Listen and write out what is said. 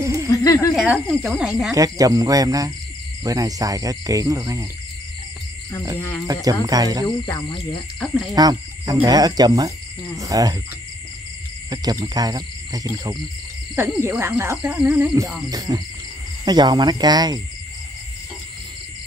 Cái ớt chỗ này nè. Cái ớt chùm của em đó. Bữa nay xài cái ớt kiển luôn đó nha. Không, chị hai ăn ớt chùm cay lắm. Vú chồng hả vậy? Ớt này không, anh để ớt chùm á. Ớt chùm cay lắm, cay kinh khủng. Tỉnh chịu ăn là ớt đó nó giòn. Nó giòn mà nó cay.